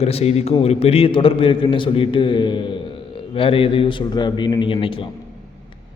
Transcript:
செய்திக்கும் ஒரு பெரிய தொடர்பு இருக்குன்னு சொல்லிட்டு வேறு எதையோ சொல்கிற அப்படின்னு நீங்கள் நினைக்கலாம்.